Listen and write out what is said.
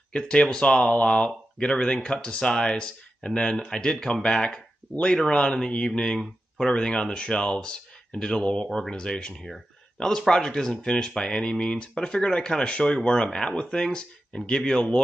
Get the table saw all out, get everything cut to size, and then I did come back later on in the evening, put everything on the shelves, and did a little organization here. Now this project isn't finished by any means, but I figured I'd kind of show you where I'm at with things and give you a look.